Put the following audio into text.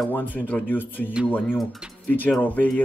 I want to introduce to you a new feature of